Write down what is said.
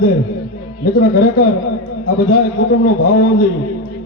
મિત્ર, ખરેખર આ બધા કુટુંબનો ભાવ હોવો જોઈએ.